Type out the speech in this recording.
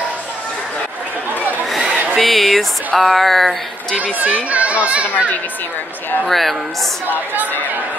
These are DVC? Most of them are DVC rooms, yeah. Rooms.